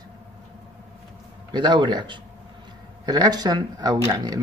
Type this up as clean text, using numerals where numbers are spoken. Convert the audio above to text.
ده أول reaction. ال reaction أو يعني.